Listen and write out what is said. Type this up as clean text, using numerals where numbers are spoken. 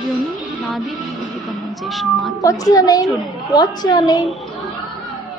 వీడియోని నాది, ఇది ప్రొనౌన్సియేషన్ మాత్రమే. What's your name? చూడండి. What's your name?